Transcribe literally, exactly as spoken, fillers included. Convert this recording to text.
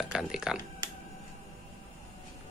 Gantikan.